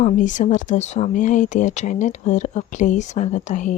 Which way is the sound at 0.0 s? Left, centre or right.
Left.